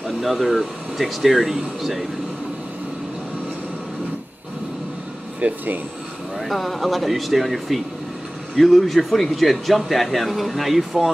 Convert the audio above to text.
Another dexterity save. 15. All right. 11. So you stay on your feet. You lose your footing because you had jumped at him, and now you've fallen.